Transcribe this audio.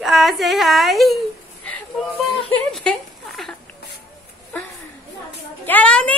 Say hi. Ang pangit eh. Karami!